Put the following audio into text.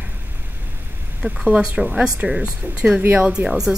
the cholesterol esters to the VLDLs as